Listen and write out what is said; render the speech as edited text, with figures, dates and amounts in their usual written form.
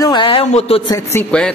Não é um motor de 150.